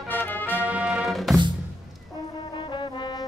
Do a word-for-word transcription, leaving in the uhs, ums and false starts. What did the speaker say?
(no speech)